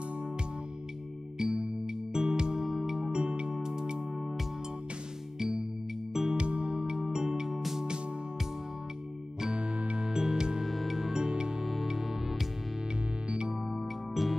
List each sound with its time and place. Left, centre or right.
1.4 s music: centre
2.6 s music: centre
3.0 s music: right
4.2 s music: centre
5.4 s music: centre
6.3 s music: right; by 7.8 s centre
9.4 s music: right
10.0 s music: centre
10.7 s music: centre
11.0 s music: centre
11.6 s music: centre
13.7 s music: centre